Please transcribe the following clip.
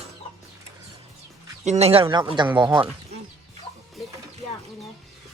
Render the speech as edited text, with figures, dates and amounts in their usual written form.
กินในเฮือนเนาะมันจังบ่ฮ้อน เล็กอย่างนะ